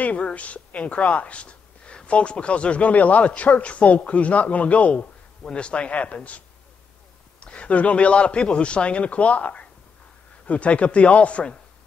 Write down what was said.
Believers in Christ. Folks, because there's going to be a lot of church folk who's not going to go when this thing happens. There's going to be a lot of people who sing in the choir, who take up the offering.